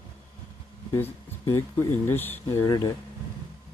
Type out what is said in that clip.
Speak English every day.